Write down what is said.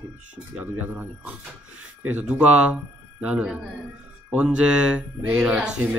야들야들하냐. 그래서 누가? 나는. 언제? 매일 아침에.